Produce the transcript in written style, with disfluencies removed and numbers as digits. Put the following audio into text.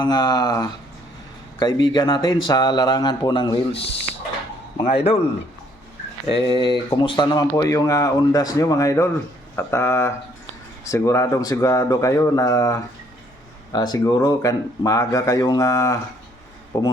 Mga kaibigan natin sa larangan po ng Reels. Mga idol, eh, kumusta naman po yung undas nyo, mga idol? At siguradong sigurado kayo na siguro maaga kayong pumunta.